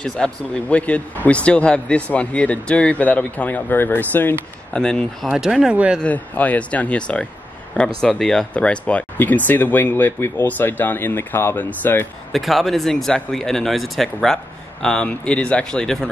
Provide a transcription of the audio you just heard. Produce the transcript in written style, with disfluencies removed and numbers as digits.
Is absolutely wicked. We still have this one here to do, but that'll be coming up very, very soon. And then I don't know where the, oh yeah, it's down here, sorry. Right beside the race bike. You can see the wing lip we've also done in the carbon. So the carbon isn't exactly an Inozetek wrap. It is actually a different